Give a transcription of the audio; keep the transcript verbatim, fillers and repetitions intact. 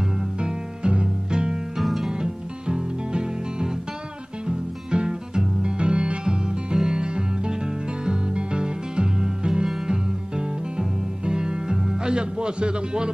Ayat bo seydam goto.